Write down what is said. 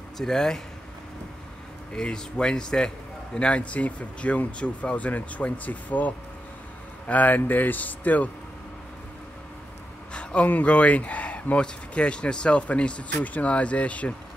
Today is Wednesday, the 19th of June 2024, and there is still ongoing mortification of self and institutionalisation.